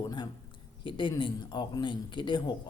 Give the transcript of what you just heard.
นะครับ คิดได้ 1 ออก 1 คิดได้ 6